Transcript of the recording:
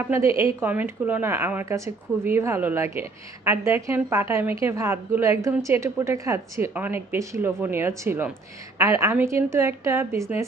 আপনাদের এই কমেন্টগুলো না আমার কাছে খুবই ভালো লাগে। আর দেখেন পাটায় মেখে ভাতগুলো একদম চেটেপুটে খাচ্ছি, অনেক বেশি লোভনীয় ছিল। আর আমি কিন্তু একটা বিজনেস